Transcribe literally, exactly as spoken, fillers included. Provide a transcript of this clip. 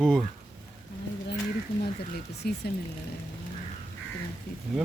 ஆனால் இதெல்லாம் இருக்குமா தெரியல, இப்போ சீசன் இல்லை. இப்போதான் சீசன்.